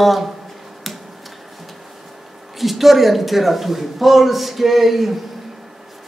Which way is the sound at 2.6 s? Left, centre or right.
Centre.